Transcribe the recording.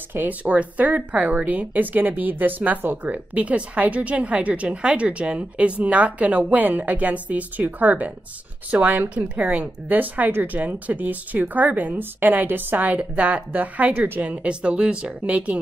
Case, or third priority, is going to be this methyl group, because hydrogen, hydrogen, hydrogen is not going to win against these two carbons. So I am comparing this hydrogen to these two carbons, and I decide that the hydrogen is the loser, making